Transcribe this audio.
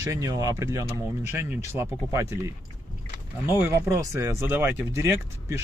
Определенному уменьшению числа покупателей. Новые вопросы задавайте в директ, пишите.